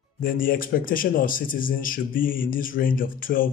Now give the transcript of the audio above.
Then the expectation of citizens should be in this range of 12